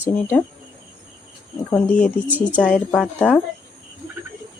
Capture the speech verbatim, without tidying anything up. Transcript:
চিনিটা। এখন দিয়ে দিচ্ছি চায়ের পাতা।